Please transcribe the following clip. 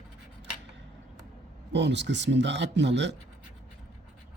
Bonus kısmında atnalı.